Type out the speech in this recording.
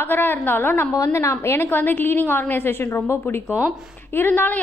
இருந்தாலும் நம்ம வந்து எனக்கு வந்து க்ளீனிங் ஆர்கனைசேஷன் ரொம்ப பிடிக்கும். இருந்தாலும்.